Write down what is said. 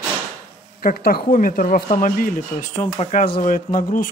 Как тахометр в автомобиле, то есть он показывает нагрузку.